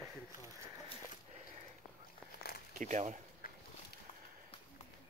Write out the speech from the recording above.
Keep going.